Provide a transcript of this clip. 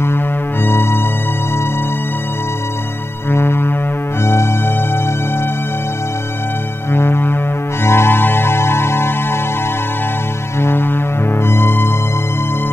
(no speech)